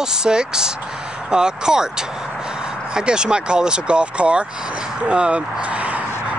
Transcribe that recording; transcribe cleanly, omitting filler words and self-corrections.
6 cart. I guess you might call this a golf car.